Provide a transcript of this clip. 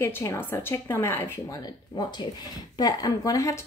Good channel, so check them out if you want to. But I'm going to have to